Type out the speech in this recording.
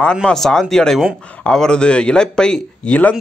ஆன்மா சாந்தி அடைவும் அவரது இழப்பை இழந்து.